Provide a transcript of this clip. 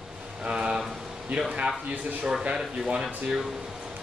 You don't have to use the shortcut if you wanted to.